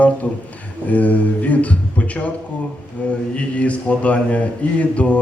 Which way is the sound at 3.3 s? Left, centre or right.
Centre.